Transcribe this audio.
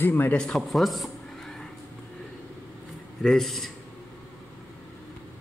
See my desktop first. It is.